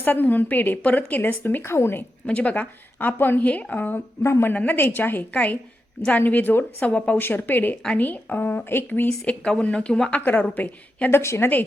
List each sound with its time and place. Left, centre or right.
0.0 s a woman's voice: left
1.6 s a woman's voice: left
2.2 s a woman's voice: left
4.2 s a woman's voice: left
4.5 s a woman's voice: left
6.8 s a woman's voice: left
7.2 s a woman's voice: left
9.0 s a woman's voice: centre
10.1 s a woman's voice: left
11.2 s a woman's voice: left